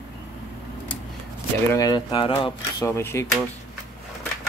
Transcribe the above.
Ya vieron el startup, so mis chicos.